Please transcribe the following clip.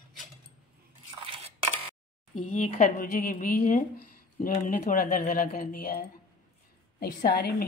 ये खरबूजे के बीज है जो हमने थोड़ा दरदरा कर दिया है। इस सारे।